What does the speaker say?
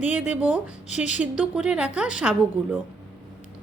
দিয়ে দেব সে সিদ্ধ করে রাখা সাবুগুলো।